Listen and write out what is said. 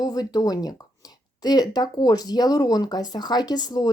Тонік. Також з гіалуронкою, АХ.